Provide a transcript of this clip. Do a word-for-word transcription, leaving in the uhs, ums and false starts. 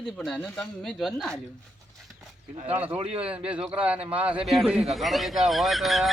પણ એનું તમે મેં જોન ના આલ્યું. કીધું ત્રણ છોડીઓ છે ને બે છોકરા અને માં છે બેઠી, ઘણો એકા હોય તો.